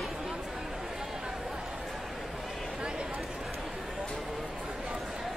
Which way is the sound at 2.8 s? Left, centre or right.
Centre.